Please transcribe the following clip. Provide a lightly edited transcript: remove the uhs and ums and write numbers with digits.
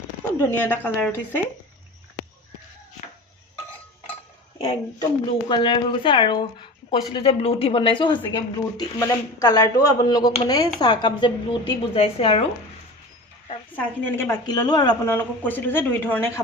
খুব ধুনীয়া এটা কালাৰ উঠিছে, একদম ব্লু কালাৰ হৈ গৈছে। আৰু কৈছিলোঁ যে ব্লু টি বনাইছোঁ, সঁচাকৈ ব্লু টি মানে কালাৰটো আপোনালোকক মানে চাহকাপ যে ব্লু টি বুজাইছে। আৰু চাহখিনি এনেকৈ বাকি ল'লোঁ আৰু আপোনালোকক কৈছিলোঁ যে দুই ধৰণে খাব।